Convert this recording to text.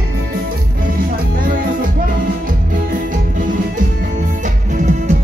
San Pedro Yosocuá.